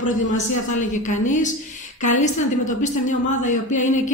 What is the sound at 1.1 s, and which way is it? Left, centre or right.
Speech, left.